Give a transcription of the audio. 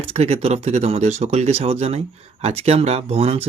ক্র্যাকের তরফ থেকে তোমাদের সকলকে স্বাগত জানাই। আজকে আমরা ভগ্নাংশ।